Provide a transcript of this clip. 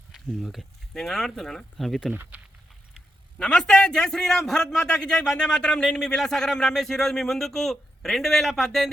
Okay. నేను కనబడుతున్నానా? కనిపిస్తున్నా. నమస్తే, జై శ్రీరామ్, భరత్ మాతాకి జై, వందే మాతరం. నేను మీ విలాసాగరం రమేష్. ఈరోజు మీ ముందుకు 2018.